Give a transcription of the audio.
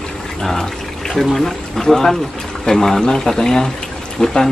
Nah, Temana hutan. Temana katanya hutan.